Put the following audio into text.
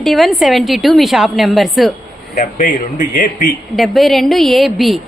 71, 72 me shop numbers. 72 AB. 72 AB.